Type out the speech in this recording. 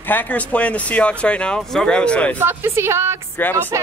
Packers playing the Seahawks right now. Grab a slice. Fuck the Seahawks. Grab a slice.